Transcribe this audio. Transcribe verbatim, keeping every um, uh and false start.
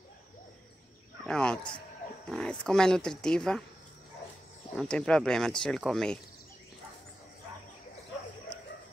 Pronto. Mas como é nutritiva, não tem problema, deixa ele comer.